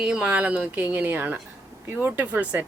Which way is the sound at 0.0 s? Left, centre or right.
Centre.